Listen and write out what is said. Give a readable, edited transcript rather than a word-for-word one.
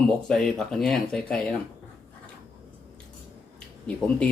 หมกใส่ผักกระแยงใส่ไก่นำ นี่ผมตี